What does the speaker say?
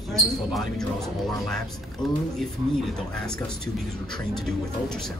Usually phlebotomy draws all our labs. Only if needed, they'll ask us to because we're trained to do with ultrasound.